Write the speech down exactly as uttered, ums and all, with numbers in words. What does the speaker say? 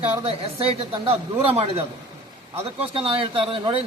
ಸರ್ಕಾರದ S I T ತಂಡ ದೂರ ಮಾಡಿದೆ ಅದು. ಅದಕ್ಕೋಸ್ಕರ ನಾನು ಹೇಳ್ತಾ ಇರೋದು ನೋಡಿ.